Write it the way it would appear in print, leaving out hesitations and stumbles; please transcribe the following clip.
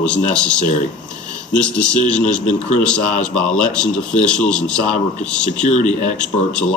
Was necessary. This decision has been criticized by elections officials and cybersecurity experts alike.